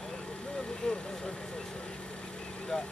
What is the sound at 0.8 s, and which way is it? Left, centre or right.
Vehicle, centre.